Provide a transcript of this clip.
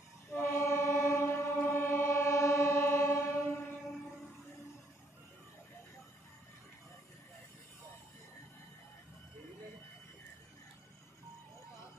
(no speech)